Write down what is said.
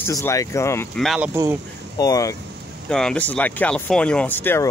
This is like Malibu, or this is like California on steroids.